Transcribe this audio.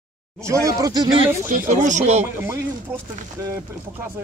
Що ви проти них, хто порушував? Ми їм просто показуємо.